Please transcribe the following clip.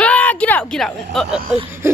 Get out, get out.